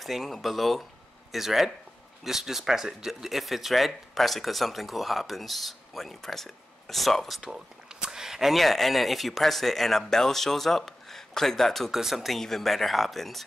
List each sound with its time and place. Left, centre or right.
0.0 s speech: centre
7.4 s speech: centre